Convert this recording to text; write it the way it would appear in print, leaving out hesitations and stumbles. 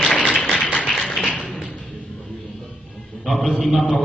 Doctor Seema.